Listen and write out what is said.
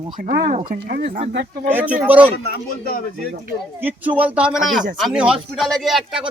এ চুপ করুন, কিচ্ছু বলতে হবে না। আপনি হসপিটালে গিয়ে একটা।